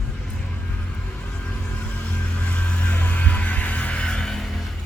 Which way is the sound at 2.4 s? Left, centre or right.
Left.